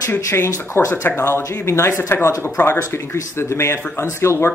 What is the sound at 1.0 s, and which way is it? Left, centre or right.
Speech, left.